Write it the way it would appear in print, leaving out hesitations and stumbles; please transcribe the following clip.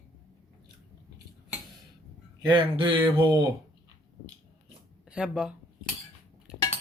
แกงเทโพ แซ่บบ่?